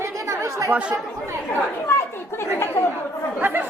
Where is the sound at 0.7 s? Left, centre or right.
Right.